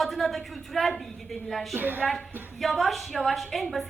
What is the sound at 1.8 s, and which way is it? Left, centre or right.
Speech, right.